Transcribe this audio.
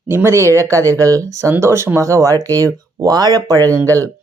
நிம்மதியை இழக்காதீர்கள். சந்தோஷமாக வாழ்க்கையை வாழ பழகுங்கள்.